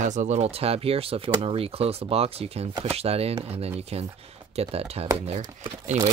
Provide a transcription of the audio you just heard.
Has a little tab here, so if you want to reclose the box, you can push that in and then you can get that tab in there. Anyway,